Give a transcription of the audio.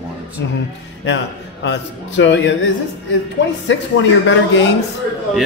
Wanted. So. Mm-hmm. Yeah. So yeah, is 26 one of your better games?